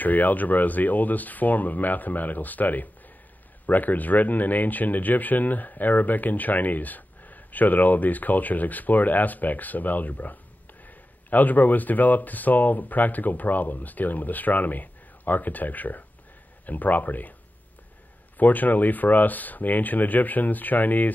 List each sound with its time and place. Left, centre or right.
0.0 s speech: left
18.4 s speech: left